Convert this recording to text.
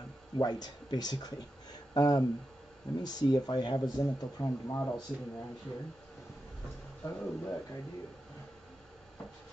white, basically. Let me see if I have a zenithal primed model sitting around here. Oh, look, I do.